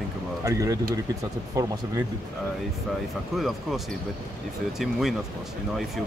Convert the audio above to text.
Are you ready to repeat such a performance if needed? If I could, of course, but if the team win, of course. You know, if you